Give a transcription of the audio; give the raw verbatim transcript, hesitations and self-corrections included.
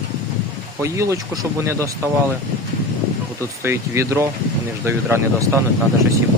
Поїлочку, щоб вони доставали. Бо тут стоїть відро, вони ж до відра не достануть, треба щось їм.